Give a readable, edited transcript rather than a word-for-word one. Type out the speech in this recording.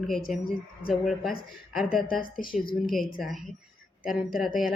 घ्यायचे आहे, म्हणजे जवळपास अर्धा तास ते शिजवून घ्यायचं आहे. त्यानंतर आता याला.